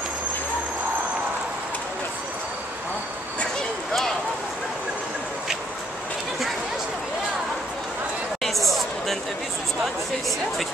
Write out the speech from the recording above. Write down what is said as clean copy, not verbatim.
ის სტუდენტები ზუსტად ის თვით.